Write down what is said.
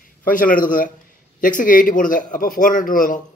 ஃபங்க்ஷனில் எடுத்துக்கோங்க. எக்ஸுக்கு 80 போடுங்க, அப்போ 400 வரும்.